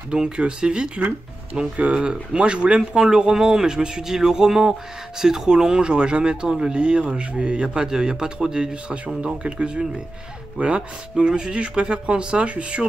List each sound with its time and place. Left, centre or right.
0.1 s speech: right
8.9 s speech: right